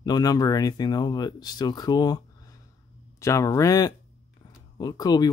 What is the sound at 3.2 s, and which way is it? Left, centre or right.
Speech, centre.